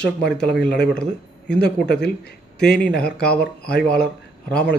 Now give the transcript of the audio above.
கிருஷ்ணகுமாரி தலைமையில் நடைபெற்றது. இந்த கூட்டத்தில் தேனி நகர் காவல் ஆய்வாளர்.